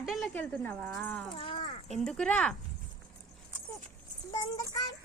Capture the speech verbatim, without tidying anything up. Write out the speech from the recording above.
గార్డెన్లోకి వెళ్తున్నావా? ఎందుకురా? దొండకాయ.